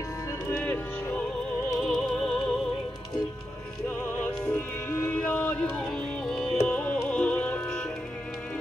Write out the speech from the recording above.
Srećom zasijaju oči.